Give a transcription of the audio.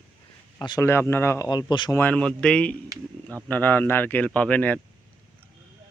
আসলে আপনারা অল্প সময়ের মধ্যেই আপনারা নারকেল পাবেন।